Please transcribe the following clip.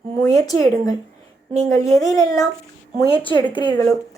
முயற்சி எடுங்கள். நீங்கள் எதிலெல்லாம் முயற்சி எடுக்கிறீர்களோ.